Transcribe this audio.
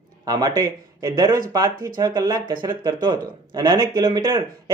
આ માટે એ દરરોજ 5થી 6 કલાક કસરત કરતો હતો અને અનેક કિલોમીટર.